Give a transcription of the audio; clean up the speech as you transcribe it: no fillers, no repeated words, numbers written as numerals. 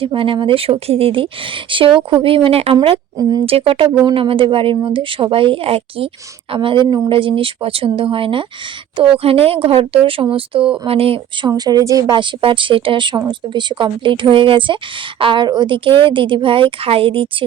মানে আমাদের সখী দিদি, সেও খুবই মানে আমরা যে কটা বোন আমাদের বাড়ির মধ্যে সবাই একই, আমাদের নোংরা জিনিস পছন্দ হয় না। তো ওখানে ঘরদোর সমস্ত মানে সংসারে যেই বাসি পাট সেটা সমস্ত কিছু কমপ্লিট হয়ে গেছে। আর ওদিকে দিদিভাই খাইয়ে দিচ্ছিল।